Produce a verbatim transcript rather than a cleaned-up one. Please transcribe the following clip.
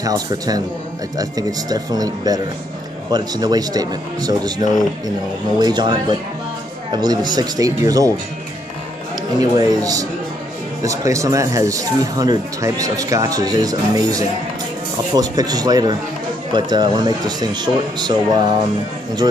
Talisker ten. I, I think it's definitely better, but it's a no age statement, so there's no, you know, no age on it, but I believe it's six to eight years old. Anyways, this place I'm at has three hundred types of scotches. It is amazing. I'll post pictures later, but uh, I wanna make this thing short, so um, enjoy.